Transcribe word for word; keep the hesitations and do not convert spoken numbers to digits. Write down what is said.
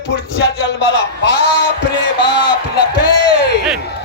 पुढच्या जन्माला. बाप रे बाप, लपे.